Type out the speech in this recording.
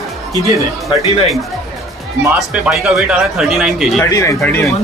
किती येते? 39. मास्क पे भाई का वेट आ रहा है 39 kg। 39, 39.